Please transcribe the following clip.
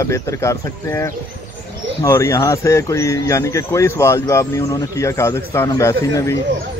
बेहतर कर सकते हैं। और यहाँ से कोई यानी कि कोई सवाल जवाब नहीं उन्होंने किया कज़ाकिस्तान एम्बेसी में भी।